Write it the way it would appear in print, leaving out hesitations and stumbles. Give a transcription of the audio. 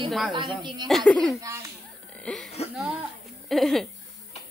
No.